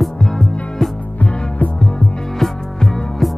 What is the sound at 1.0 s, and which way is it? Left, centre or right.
Music, left.